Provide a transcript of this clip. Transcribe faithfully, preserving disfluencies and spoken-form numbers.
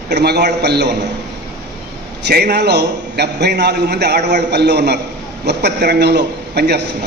ఇక్కడ మగవాళ్ళు పనిలో ఉన్నారు. చైనాలో డెబ్బై నాలుగు మంది ఆడవాళ్ళు పనిలో ఉన్నారు, ఉత్పత్తి రంగంలో పనిచేస్తున్నారు.